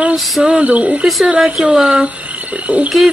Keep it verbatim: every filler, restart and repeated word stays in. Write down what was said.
Balançando. O que será que lá... O que